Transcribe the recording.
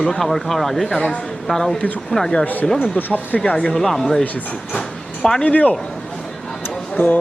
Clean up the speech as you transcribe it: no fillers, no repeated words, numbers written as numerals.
হলো খাবার খাওয়ার আগে, কারণ তারাও কিছুক্ষণ আগে আসছিল, কিন্তু সব থেকে আগে হলো আমরা এসেছি। পানি দিও। তো।